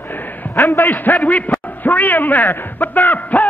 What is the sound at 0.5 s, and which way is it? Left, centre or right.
Speech, left.